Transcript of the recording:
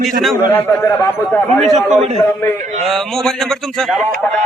नाव? Mobile number तुमचा?